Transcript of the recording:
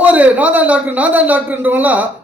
ஒரு நான் தான் டாக்டர், நான் தான் டாக்டர்ன்றவங்களாம்.